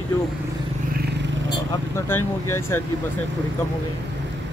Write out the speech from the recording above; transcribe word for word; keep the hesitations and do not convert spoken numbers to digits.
जो अब इतना टाइम हो गया है, शायद ये बसें थोड़ी कम हो गई हैं।